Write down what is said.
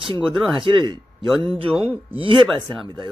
친구들은 사실 연중 2회 발생합니다.